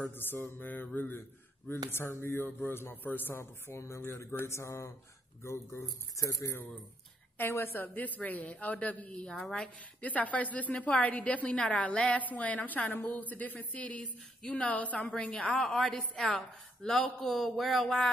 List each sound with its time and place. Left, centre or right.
0.0 s a woman's voice: left
6.5 s a woman's voice: left; by 9.7 s centre
10.0 s a woman's voice: left
15.0 s speech: centre